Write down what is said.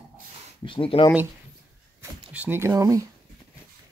You sneaking on me? You sneaking on me?